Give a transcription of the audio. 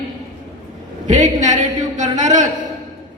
Fake narrative करणारच.